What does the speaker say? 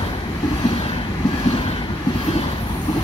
(no speech)